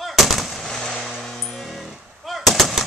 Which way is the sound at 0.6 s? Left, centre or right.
Centre.